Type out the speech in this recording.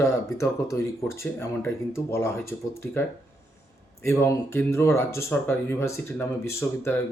বিতর্ক তৈরি করছে, এমনটাই কিন্তু বলা হয়েছে পত্রিকায়। এবং কেন্দ্র ও রাজ্য সরকার ইউনিভার্সিটির নামে বিশ্ববিদ্যালয়।